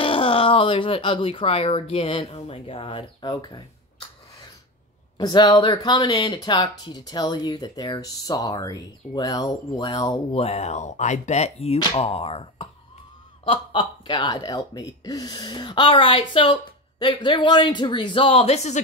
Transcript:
Oh, there's that ugly crier again. Oh my God. Okay. So they're coming in to talk to you to tell you that they're sorry. Well, well, well. I bet you are. Oh, God help me. All right. So they're wanting to resolve. This is a